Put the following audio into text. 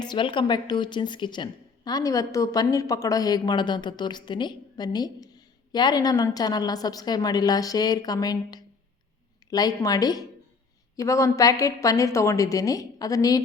Welcome back to Chin's Kitchen. ನಾನಿವತ್ತು ಪನ್ನೀರ್ ಪಕೋಡ ಹೇಗೆ ಮಾಡೋದು ಅಂತ ತೋರಿಸ್ತೀನಿ, ಬನ್ನಿ. ಯಾರೇನೋ ನನ್ನ ಚಾನಲ್ನ ಸಬ್ಸ್ಕ್ರೈಬ್ ಮಾಡಿಲ್ಲ, share, comment, like ಮಾಡಿ. ಇವಾಗ ಒಂದು ಪ್ಯಾಕೆಟ್ ಪನ್ನೀರ್ ತೊಗೊಂಡಿದ್ದೀನಿ, ಅದು ನೀಟಾಗಿ.